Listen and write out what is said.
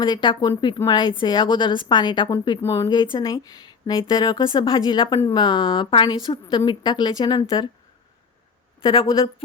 टाकून पीठ मळायचं आहे. अगोदरच पाणी टाकून पीठ मळून घ्यायचं नाही, नाहीतर कसं भाजीला पण पाणी सुटतं मीठ टाकल्याच्या नंतर. तर अगोदर.